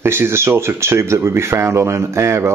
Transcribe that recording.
This is the sort of tube that would be found on an air